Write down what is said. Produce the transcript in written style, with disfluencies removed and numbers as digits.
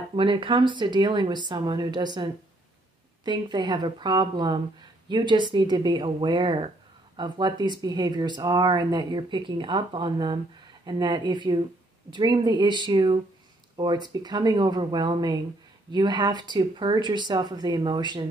When it comes to dealing with someone who doesn't think they have a problem, you just need to be aware of what these behaviors are and that you're picking up on them, and that if you dream the issue or it's becoming overwhelming, you have to purge yourself of the emotions.